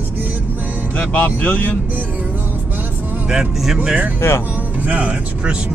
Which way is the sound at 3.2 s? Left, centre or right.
Centre.